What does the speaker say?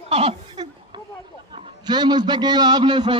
जय मुस्तकीम आपने सही।